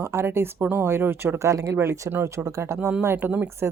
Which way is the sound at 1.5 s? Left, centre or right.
Right.